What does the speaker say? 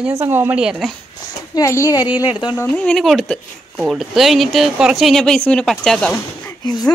കഴിഞ്ഞ ദിവസം കോമഡിയായിരുന്നേ. ഒരു വലിയ കരിയില എടുത്തോണ്ട് വന്ന് ഇവന് കൊടുത്തു കഴിഞ്ഞിട്ട് കുറച്ച് കഴിഞ്ഞപ്പോൾ ഇസുവിന് പശ്ചാത്താപം. ഇസു.